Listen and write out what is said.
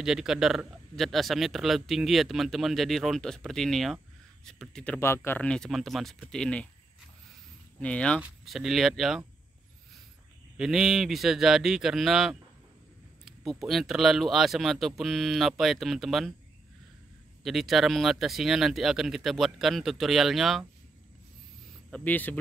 Jadi kadar zat asamnya terlalu tinggi ya teman-teman, jadi rontok seperti ini ya, seperti terbakar nih teman-teman, seperti ini. Nih ya, bisa dilihat ya. Ini bisa jadi karena pupuknya terlalu asam ataupun apa ya teman-teman. Jadi cara mengatasinya nanti akan kita buatkan tutorialnya. Tapi sebelum